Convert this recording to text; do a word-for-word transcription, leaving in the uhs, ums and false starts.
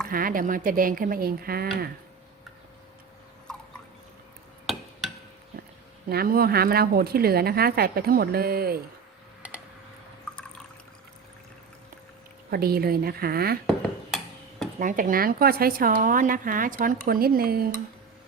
คะ เดี๋ยวมันจะแดงขึ้นมาเองค่ะ น้ำม่วงหามะนาวโหที่เหลือนะคะ ใส่ไปทั้งหมดเลย พอดีเลยนะคะ หลังจากนั้นก็ใช้ช้อนนะคะ ช้อนคนนิดนึง